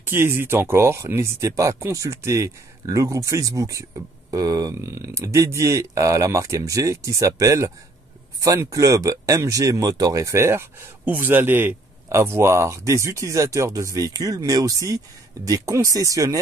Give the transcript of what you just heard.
Qui hésite encore, n'hésitez pas à consulter le groupe Facebook dédié à la marque MG qui s'appelle Fan Club MG Motor FR, où vous allez avoir des utilisateurs de ce véhicule, mais aussi des concessionnaires.